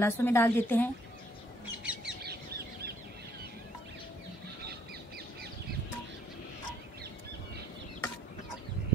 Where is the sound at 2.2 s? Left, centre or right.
Right.